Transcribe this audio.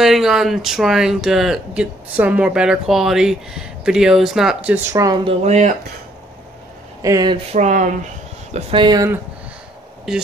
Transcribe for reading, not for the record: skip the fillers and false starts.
Planning on trying to get some more better quality videos, not just from the lamp and from the fan.